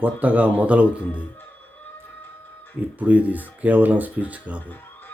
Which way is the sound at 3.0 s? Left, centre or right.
Right.